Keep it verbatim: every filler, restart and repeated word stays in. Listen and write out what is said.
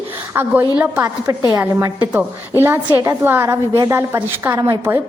ఆ గొయ్యిలో పాతి పెట్టేయాలి మట్టితో. ఇలా చేయడం ద్వారా విభేదాలు పరిష్కారం అయిపోయి.